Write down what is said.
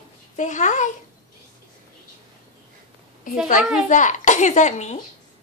Say hi. He's like, who's that? Is that me?